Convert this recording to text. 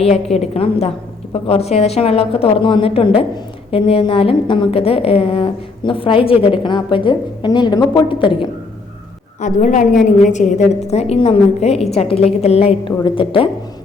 ആക്കി എടുക്കണം. ഇതാ ഇപ്പോൾ കുറച്ച് ഏകദേശം വെള്ളമൊക്കെ തുറന്ന് വന്നിട്ടുണ്ട്. എന്നിരുന്നാലും നമുക്കിത് ഒന്ന് ഫ്രൈ ചെയ്തെടുക്കണം. അപ്പോൾ ഇത് എണ്ണയിലിടുമ്പോൾ പൊട്ടിത്തെറിക്കും. അതുകൊണ്ടാണ് ഞാൻ ഇങ്ങനെ ചെയ്തെടുത്തത്. ഇനി നമുക്ക് ഈ ചട്ടിയിലേക്ക് ഇതെല്ലാം ഇട്ട് കൊടുത്തിട്ട്